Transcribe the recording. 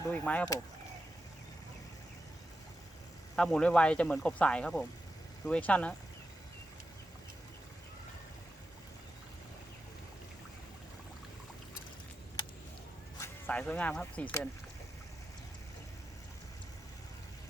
ดูอีกไม้ครับผม ถ้าหมุนไวๆจะเหมือนกบสายครับผม ดู action นะ สายสวยงามครับ4 เซน